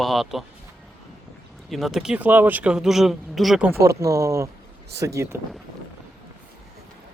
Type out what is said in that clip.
Багато. І на таких лавочках дуже, дуже комфортно сидіти.